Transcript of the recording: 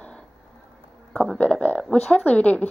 Cop a bit of it, which hopefully we do.